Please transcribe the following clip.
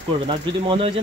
করবেন। আর যদি মনে হয় যে